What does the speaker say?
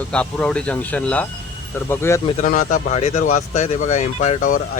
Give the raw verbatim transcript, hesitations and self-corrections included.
कापूरबावडी जंक्शनला. तर बघूयात मित्रांनो, आता भाडे तर वाचतायत. हे बघा, एम्पायर टॉवर.